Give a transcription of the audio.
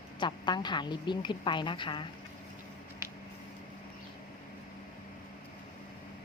จับตั้งฐานริบบิ้นขึ้นไปนะคะ